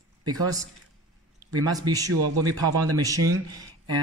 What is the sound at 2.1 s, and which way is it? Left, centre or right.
Speech, right.